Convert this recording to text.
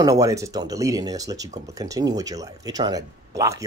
Don't know why they just don't delete it and just let you continue with your life. They're trying to block your